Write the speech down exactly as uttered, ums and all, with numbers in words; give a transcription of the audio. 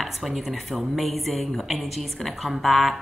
That's when you're gonna feel amazing, your energy is gonna come back.